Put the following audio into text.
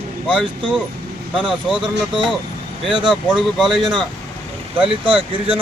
భావిస్తూ తన సోదరులతో పేద, పొడుగు, బలహీన, దళిత, గిరిజన.